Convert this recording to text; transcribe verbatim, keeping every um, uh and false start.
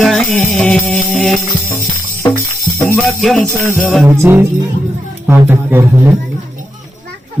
వాక్యం చదవ. మంచి పాట కేరహలే.